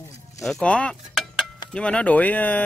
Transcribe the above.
Có. Nhưng mà nó đổi.